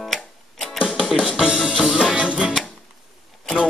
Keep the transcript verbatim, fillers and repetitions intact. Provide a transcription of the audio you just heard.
It's been too long since we know.